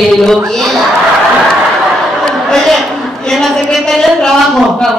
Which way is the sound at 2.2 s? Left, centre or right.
Centre.